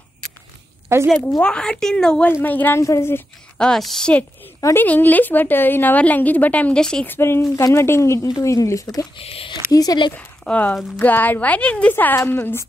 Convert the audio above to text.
I was like, what in the world? My grandfather said, oh shit. Not in English, but in our language, but I'm just explaining, converting it into English, okay? He said like, oh God, why did this